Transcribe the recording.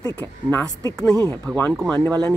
है, नास्तिक नहीं है, भगवान को मानने वाला नहीं।